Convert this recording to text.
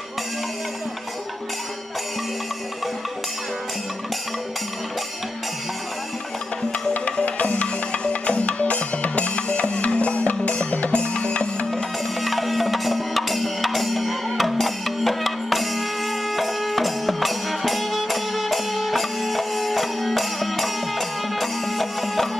(no speech)